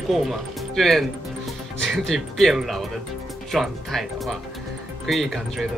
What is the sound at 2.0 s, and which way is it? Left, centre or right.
Speech, centre.